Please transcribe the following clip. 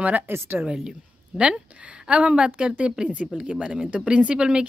हमारा ester value. Done. अब हम बात करते हैं प्रिंसिपल के बारे में। तो प्रिंसिपल में।